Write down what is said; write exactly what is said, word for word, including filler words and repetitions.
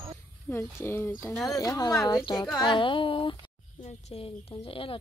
Nó chị ta sẽ là cho ta nó chị ta sẽ là.